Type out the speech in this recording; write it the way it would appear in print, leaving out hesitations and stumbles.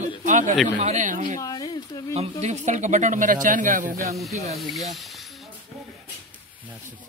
आ मारे हैं हमें। हम देखिए, शर्ट का बटन, मेरा चैन गायब हो गया, अंगूठी गायब हो गया।